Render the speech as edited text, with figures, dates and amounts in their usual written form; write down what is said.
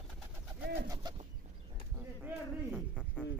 ये तैयार नहीं।